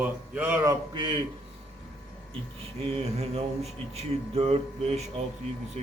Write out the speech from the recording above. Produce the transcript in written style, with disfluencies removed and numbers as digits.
Ya Rabbi. 2, ne olmuş? 2, 4, 5, 6, 7, 8.